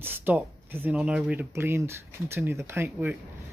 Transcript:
Stop, because then I'll know where to blend, continue the paintwork.